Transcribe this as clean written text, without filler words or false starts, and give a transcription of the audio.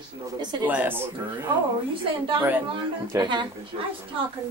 Yes, it is. Les. Oh, are you saying Don and Londa? Okay. Uh-huh. I was talking.